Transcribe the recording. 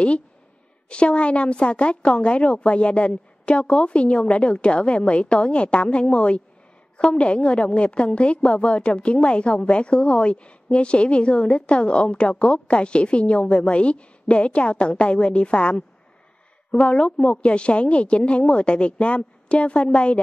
Sau 2 năm xa cách con gái ruột và gia đình, tro cốt Phi Nhung đã được trở về Mỹ tối ngày 8 tháng 10. Không để người đồng nghiệp thân thiết bơ vơ trong chuyến bay không vé khứ hồi, nghệ sĩ Việt Hương đích thân ôm tro cốt ca sĩ Phi Nhung về Mỹ để trao tận tay Wendy Phạm. Vào lúc 1 giờ sáng ngày 9 tháng 10 tại Việt Nam, trên fanpage.